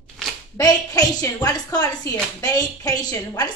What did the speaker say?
Vacation. Why this card is here? Vacation. Why this